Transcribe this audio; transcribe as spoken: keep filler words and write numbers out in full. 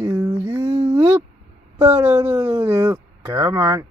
Come on.